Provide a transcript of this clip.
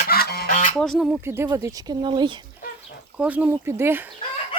Кожному піди водички налий. Кожному піди.